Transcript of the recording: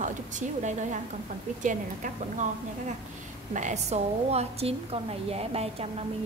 Hở chút xíu ở đây thôi ha, còn phần phía trên này là cắt vẫn ngon nha các bạn. Mã số 9, con này giá 350.000.